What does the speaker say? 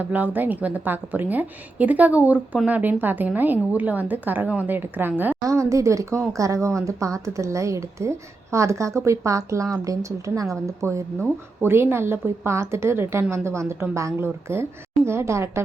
Vlog தான் இன்றைக்கி வந்து பார்க்க போகிறீங்க. எதுக்காக ஊருக்கு போனோம் அப்படின்னு பார்த்தீங்கன்னா, எங்கள் ஊரில் வந்து கரகம் வந்து எடுக்கிறாங்க. நான் வந்து இது வரைக்கும் கரகம் வந்து பார்த்ததில்ல எடுத்து. ஸோ அதுக்காக போய் பார்க்கலாம் அப்படின்னு சொல்லிட்டு நாங்கள் வந்து போயிருந்தோம். ஒரே நாளில் போய் பார்த்துட்டு ரிட்டர்ன் வந்து வந்துட்டோம் பெங்களூருக்கு. அங்கே டேரெக்டாக.